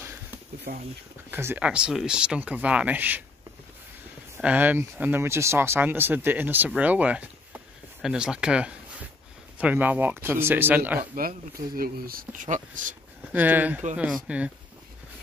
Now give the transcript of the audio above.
Because it absolutely stunk of varnish. And then we just saw a sign that said the Innocent Railway, and there's like a 3-mile walk to the city centre. Back there because it was tracks. Yeah, oh, yeah.